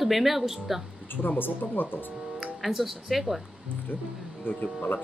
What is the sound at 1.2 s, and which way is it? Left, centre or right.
Speech, left.